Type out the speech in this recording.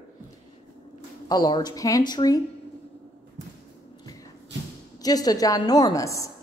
A large pantry. Just a ginormous